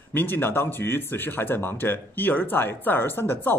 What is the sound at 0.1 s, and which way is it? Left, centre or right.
A man's voice, left.